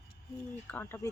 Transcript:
কাঁটা।